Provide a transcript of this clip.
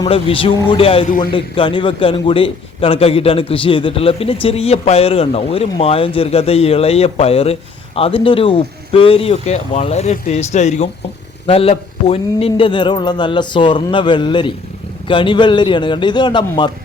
നമ്മുടെ വിഷുവും കൂടി ആയതുകൊണ്ട് കണി വെക്കാനും കൂടി കണക്കാക്കിയിട്ടാണ് കൃഷി ചെയ്തിട്ടുള്ളത്. പിന്നെ ചെറിയ പയർ കണ്ടോ, ഒരു മായം ചേർക്കാത്ത ഇളയ പയർ, അതിന്റെ ഒരു ഉപ്പേരിയൊക്കെ വളരെ ടേസ്റ്റായിരിക്കും. നല്ല പൊന്നിന്റെ നിറമുള്ള നല്ല സ്വർണ്ണ വെള്ളരി, കണിവെള്ളരിയാണ് കണ്ടത്. ഇത് കണ്ട.